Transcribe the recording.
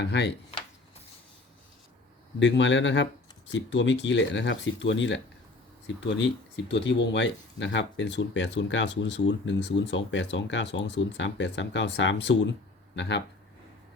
ให้ ดึงมาแล้วนะครับ 10 ตัวเมื่อกี้แหละนะครับ 10 ตัวนี้แหละ 10 ตัวนี้ 10 ตัวที่วงไว้นะครับ เป็น 08 09 00 10 28 29 20 38 39 30 นะครับ